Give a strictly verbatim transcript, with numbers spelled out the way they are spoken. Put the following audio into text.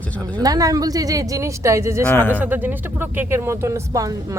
না না, আমি বলছি যে এই জিনিসটা, এই যে যে সাদা সাদা জিনিসটা পুরো কেকের মতন স্পঞ্জ।